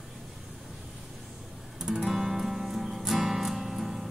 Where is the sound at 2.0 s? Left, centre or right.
Centre.